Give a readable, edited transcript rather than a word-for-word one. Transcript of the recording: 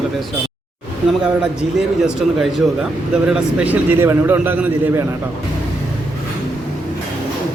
ടേസ്റ്റാണ്. നമുക്ക് അവരുടെ ജിലേബി ജസ്റ്റ് ഒന്ന് കഴിച്ചു നോക്കാം. ഇത് അവരുടെ സ്പെഷ്യൽ ജിലേബിയാണ്, ഇവിടെ ഉണ്ടാക്കുന്ന ജിലേബിയാണ് കേട്ടോ.